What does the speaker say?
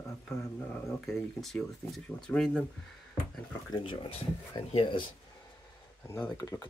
Okay, you can see all the things if you want to read them. And Crockett and Jones. And here is another good look at